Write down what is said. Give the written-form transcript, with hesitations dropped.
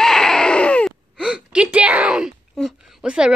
Get down! What's that?